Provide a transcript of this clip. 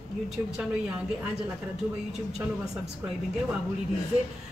YouTube channel yange, Angella Katatumba YouTube channel, basubscribinge, babulirize.